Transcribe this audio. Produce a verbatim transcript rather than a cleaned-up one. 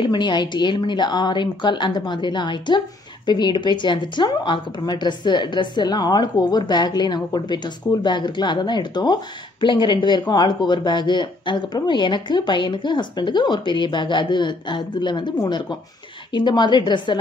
ஏழு மணி ஆயிட்டு, ஏழு மணியில் ஆறே முக்கால் அந்த மாதிரியெல்லாம் ஆயிட்டு போய் வீடு போய் சேர்ந்துட்டோம். அதுக்கப்புறமா ட்ரெஸ்ஸு ட்ரெஸ் எல்லாம் ஆளுக்கு ஒவ்வொரு பேக்லேயும் நாங்கள் கொண்டு போயிட்டோம். ஸ்கூல் பேக் இருக்குல்ல, அதை தான் எடுத்தோம். பிள்ளைங்க ரெண்டு பேருக்கும் ஆளுக்கு ஒவ்வொரு பேகு. அதுக்கப்புறமா எனக்கு, பையனுக்கு, ஹஸ்பண்டுக்கு ஒரு பெரிய பேகு, அது அதில் வந்து மூணு இருக்கும். இந்த மாதிரி ட்ரெஸ் எல்லாம்.